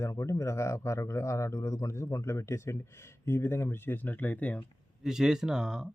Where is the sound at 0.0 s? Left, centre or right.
Left; by 4.6 s centre.